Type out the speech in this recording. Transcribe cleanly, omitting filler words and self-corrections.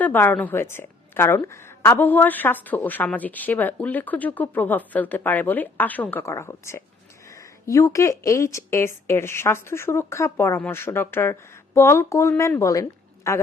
বাড়ানো হয়েছে, কারণ আবহাওয়া স্বাস্থ্য ও সামাজিক সেবায় উল্লেখযোগ্য প্রভাব ফেলতে পারে বলে আশঙ্কা করা হচ্ছে। UKHS এর স্বাস্থ্য সুরক্ষা পরামর্শ ডক্টর পল কোলম্যান বলেন,